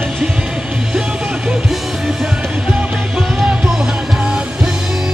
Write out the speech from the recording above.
Tubuhku gelisah di tepi pelabuhan.